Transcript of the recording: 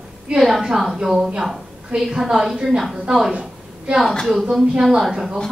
月亮上有鸟，可以看到一只鸟的倒影，这样就增添了整个画。